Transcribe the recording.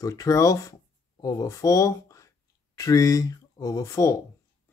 So 12 over 4, 3 over 4.